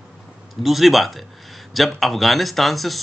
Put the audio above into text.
दूसरी बात है, जब अफगानिस्तान से